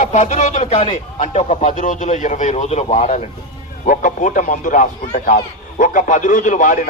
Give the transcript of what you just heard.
10 రోజులు కానీ, అంటే ఒక 10 రోజులు 20 రోజులు వాడాలండి. ఒక్క పూట మందు రాసుకుంటే కాదు, ఒక 10 రోజులు వాడిన.